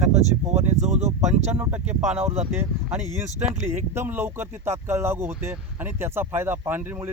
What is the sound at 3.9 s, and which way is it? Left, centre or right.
Speech, centre.